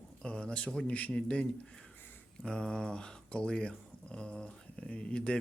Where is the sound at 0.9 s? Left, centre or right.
Left.